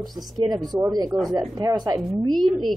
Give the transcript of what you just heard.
The skin absorbs it, it goes, that parasite immediately.